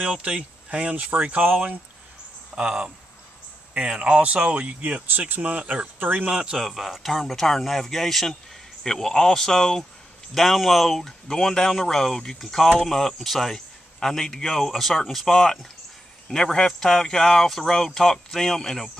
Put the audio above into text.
Hands-free calling. And also you get 6 months or 3 months of turn-by-turn navigation. It will also download going down the road. You can call them up and say, I need to go a certain spot. Never have to take your eye off the road, talk to them, and it'll